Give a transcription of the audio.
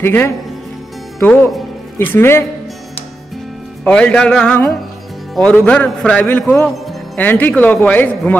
ठीक है, तो इसमें ऑयल डाल रहा हूं और उधर फ्लाईव्हील को एंटी क्लॉकवाइज घुमा।